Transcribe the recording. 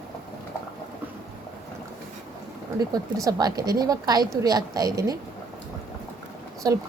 ನೋಡಿ, ಕೊತ್ತಂಬರಿ ಸೊಪ್ಪು ಹಾಕಿದ್ದೀನಿ. ಇವಾಗ ಕಾಯಿ ತುರಿ ಹಾಕ್ತಾಯಿದ್ದೀನಿ ಸ್ವಲ್ಪ.